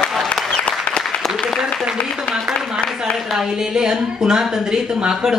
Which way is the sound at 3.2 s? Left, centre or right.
Centre.